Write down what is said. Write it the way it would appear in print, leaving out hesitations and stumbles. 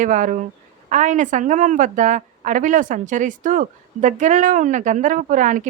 వారు. ఆయన సంగమం వద్ద అడవిలో సంచరిస్తూ దగ్గరలో ఉన్న గంధర్వపురానికి.